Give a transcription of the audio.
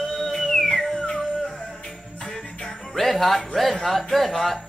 Red hot, red hot, red hot.